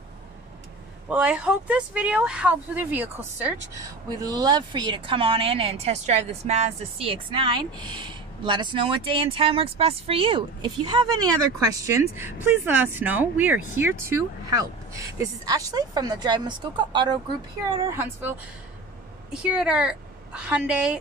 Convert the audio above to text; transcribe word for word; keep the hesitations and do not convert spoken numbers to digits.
Well, I hope this video helps with your vehicle search. We'd love for you to come on in and test drive this Mazda C X nine. Let us know what day and time works best for you. If you have any other questions, please let us know. We are here to help. This is Ashley from the Drive Muskoka Auto Group here at our Huntsville, here at our Hyundai